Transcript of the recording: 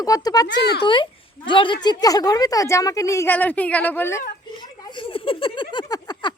করতে পারছিস না তুই, জোর জোর চিৎকার করবি তো যে আমাকে নিয়ে গেল নিয়ে গেল বললে।